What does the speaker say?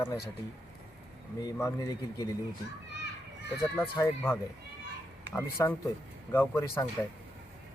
करण्यासाठी मी मागणी देखील केलेली होती. त्याच्यातलाच हा एक भाग आहे. आम्ही सांगतोय, गावकरी सांगतायत.